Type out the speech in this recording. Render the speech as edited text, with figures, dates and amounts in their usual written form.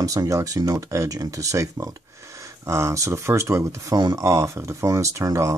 Samsung Galaxy Note Edge into safe mode. So the first way, with the phone off, if the phone is turned off,